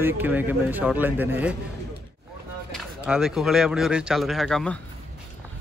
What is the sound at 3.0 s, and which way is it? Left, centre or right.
Speech, centre.